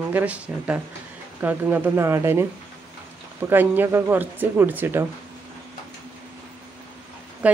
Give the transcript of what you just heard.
ഭയങ്കര ഇഷ്ടമാണ് കേട്ടോ കാക്ക് ഇങ്ങനത്തെ നാടന്. അപ്പോൾ കഞ്ഞിയൊക്കെ കുറച്ച് കുടിച്ചിട്ടോ.